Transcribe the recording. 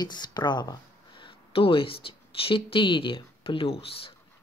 Справа. То есть 4 плюс.